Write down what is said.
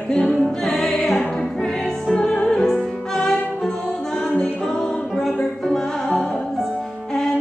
Second day after Christmas, I pulled on the old rubber gloves and